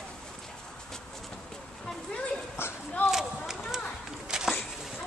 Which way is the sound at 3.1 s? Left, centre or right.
Centre.